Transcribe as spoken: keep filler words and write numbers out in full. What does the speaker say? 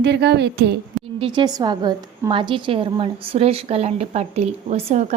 उंदीरगाव येथे दिंडीचे स्वागत माजी चेअरमन सुरेश गलांडे पाटील व सहकारी.